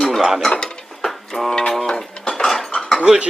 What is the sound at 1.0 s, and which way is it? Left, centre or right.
Music, centre.